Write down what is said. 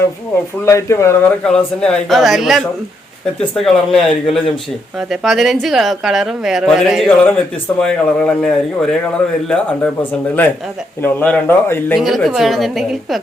ഫുള്ളായിട്ട് വേറെ വേറെ കളേഴ്സ് തന്നെ ആയിരിക്കും. അധികപക്ഷം വ്യത്യസ്ത കളറിനെ ആയിരിക്കും അല്ലേ ജംഷി? അതെ, 15 കളറും വേറെ. 15 കളറും വ്യത്യസ്തമായ കളറുകൾ തന്നെ ആയിരിക്കും. ഒരേ കളർ വരില്ല 100% അല്ലേ? പിന്നെ ഒന്നോ രണ്ടോ ഇല്ലെങ്കിൽ നിങ്ങൾക്ക് വേണമെന്നുണ്ടെങ്കിൽ.